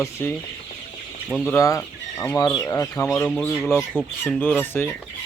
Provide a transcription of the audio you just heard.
আছি। বন্ধুরা, আমার খামারের মুরগিগুলো খুব সুন্দর আছে।